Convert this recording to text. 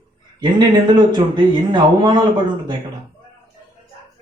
ఎన్ని నిందలు వచ్చి ఉంటే, ఎన్ని అవమానాలు పడి ఉంటుంది అక్కడ.